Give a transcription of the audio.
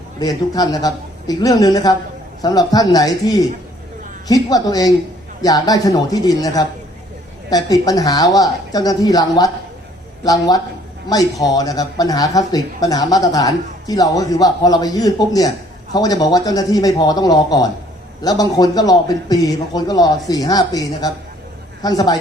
เรียนทุกท่านนะครับ อีกเรื่องหนึ่งนะครับสำหรับท่านไหนที่ คิดว่าตัวเองอยากได้โฉนดที่ดินนะครับ แต่ติดปัญหาว่าเจ้าหน้าที่รังวัดไม่พอนะครับ ปัญหาคลาสสิกปัญหามาตรฐานที่เราก็คือว่าพอเราไปยื่นปุ๊บเนี่ยเขาก็จะบอกว่าเจ้าหน้าที่ไม่พอต้องรอก่อน แล้วบางคนก็รอเป็นปี บางคนก็รอ4-5 ปีนะครับ ท่านสบาย